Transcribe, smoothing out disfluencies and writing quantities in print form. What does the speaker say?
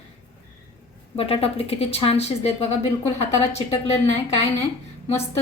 बटाटा आपले किती छान शिजलेत बघा, बिलकुल हाताला चिटकलेलं नाही, काय नाही, मस्त.